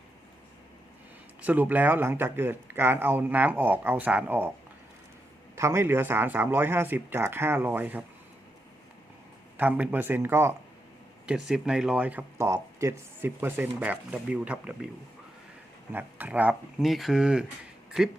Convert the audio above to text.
สรุปแล้วหลังจากเกิดการเอาน้ำออกเอาสารออก ทำให้เหลือสาร 350 จาก 500 ครับ ทำเป็นเปอร์เซ็นต์ก็ 70 ใน100ครับ ตอบ 70%แบบ W ทับ W นะครับ นี่คือคลิป